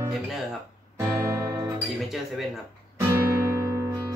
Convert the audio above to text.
A minor ครับ G major 7 ครับ